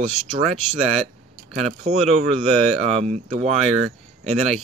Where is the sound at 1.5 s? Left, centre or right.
Right.